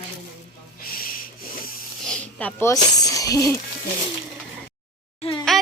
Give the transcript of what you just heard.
Tapos,